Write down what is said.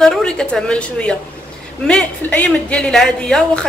ضروري كتعمل شوية. Mais في الأيام ديالي العادية واخا.